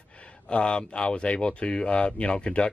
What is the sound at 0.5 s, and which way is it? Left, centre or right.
Speech, left.